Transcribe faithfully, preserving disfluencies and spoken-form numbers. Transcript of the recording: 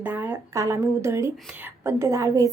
डाळ काल आम्ही उधळली, पण ते डाळ वेच.